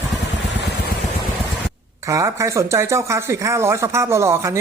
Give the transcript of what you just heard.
ครับ ใครสนใจเจ้าคลาสสิก 500 สภาพหล่อๆ คันนี้